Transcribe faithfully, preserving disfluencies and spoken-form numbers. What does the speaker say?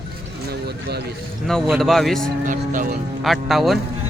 नव्वद बावीस. नव्वद बावीस. अठ्ठावन्न. अठ्ठावन्न.